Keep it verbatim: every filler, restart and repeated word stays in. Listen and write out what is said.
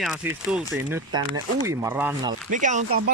Ja siis tultiin nyt tänne uimarannalle. Mikä on tämän